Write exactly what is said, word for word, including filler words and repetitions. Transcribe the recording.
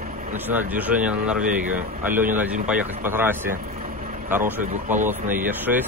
Начинать движение на Норвегию. Алене дадим поехать по трассе хорошей двухполосной Е шесть.